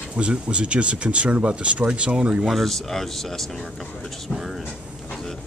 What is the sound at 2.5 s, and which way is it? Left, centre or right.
Speech, centre.